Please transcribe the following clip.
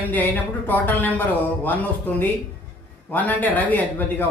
8 అయినప్పుడు total number 1 వస్తుంది. 1 అంటే రవి అధిపతిగా.